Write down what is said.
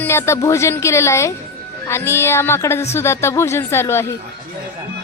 आता भोजन केलेलं आहे आणि या माकडाचं सुद्धा आता भोजन चालू आहे.